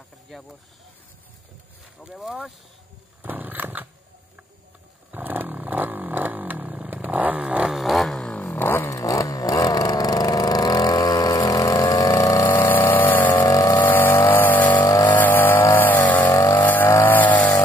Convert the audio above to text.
Kerja, bos. Oke, bos.